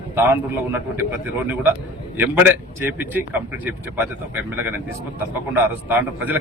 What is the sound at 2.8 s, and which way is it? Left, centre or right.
A man's voice, centre.